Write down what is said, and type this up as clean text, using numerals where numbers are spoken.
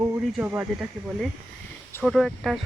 গৌরী জবা যেটাকে বলে, ছোট একটা।